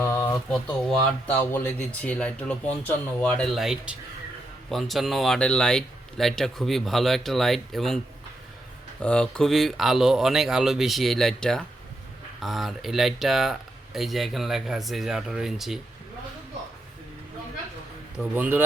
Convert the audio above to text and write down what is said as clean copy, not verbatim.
কত ওয়াট তাও বলে দিচ্ছি। লাইটটা হলো 55 ওয়াটের লাইট, 55 ওয়াটের লাইট। লাইটটা খুবই ভালো একটা লাইট এবং খুবই আলো, অনেক আলো বেশি এই লাইটটা। আর এই লাইটটা এই যে এখানে লেখা আছে যে 18 ইঞ্চি। তো বন্ধুরা।